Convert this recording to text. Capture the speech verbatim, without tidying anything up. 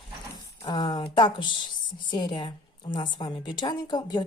А, також серія у нас з вами Botanical.